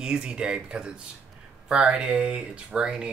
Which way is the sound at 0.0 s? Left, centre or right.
Centre.